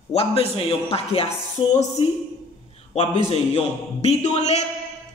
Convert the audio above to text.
W ap bezwen yon pake asosi, w ap bezwen yon bidon lèt.